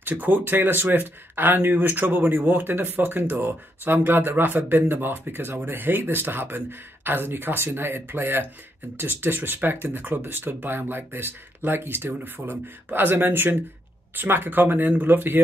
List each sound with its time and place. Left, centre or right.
0.0 s speech: right